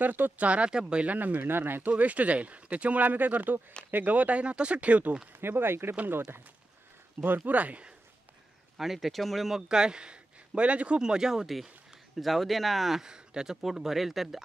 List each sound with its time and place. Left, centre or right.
0.0 s speech: right
0.5 s speech: right
1.0 s speech: right
1.9 s speech: right
5.4 s speech: right
7.2 s speech: right
8.7 s speech: centre
9.6 s a man's voice: centre
11.0 s speech: centre
12.2 s speech: centre